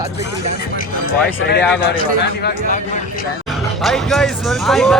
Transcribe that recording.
Boys ready ಆಗೋರು ಇವಾಗ. Hi guys, welcome.